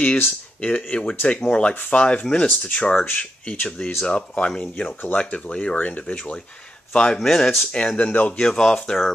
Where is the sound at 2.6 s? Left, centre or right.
Left.